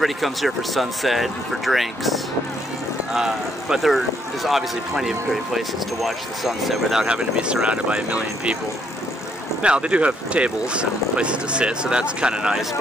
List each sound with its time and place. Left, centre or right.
0.0 s speech: centre
7.1 s speech: centre
9.6 s speech: centre